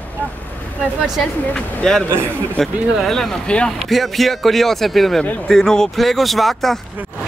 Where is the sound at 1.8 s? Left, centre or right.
Centre.